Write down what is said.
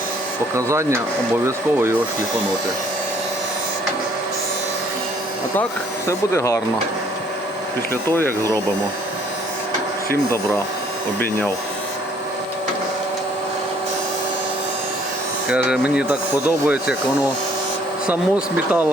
Показання обов'язково його шліфанути. А так, все буде гарно. Після того, як зробимо. Всім добра, обійняв. Каже, мені так подобається, як воно само з металу.